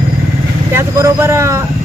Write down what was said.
त्याचबरोबर.